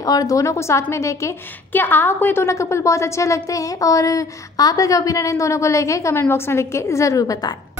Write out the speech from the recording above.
और दोनों को साथ में देख के क्या आपको ये दोनों कपल बहुत अच्छे लगते हैं? और आपका क्या ओपिनियन है इन दोनों को लेके कमेंट बॉक्स में लिख के ज़रूर बताएं।